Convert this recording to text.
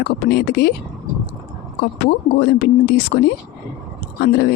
Cup నేతికి cup గోధుమ పిండిని తీసుకొని అందులో.